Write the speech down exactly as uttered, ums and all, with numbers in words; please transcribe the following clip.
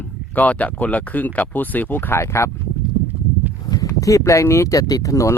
ก็จะคนละครึ่งกับผู้ซื้อผู้ขายครับ ที่แปลงนี้จะติดถนน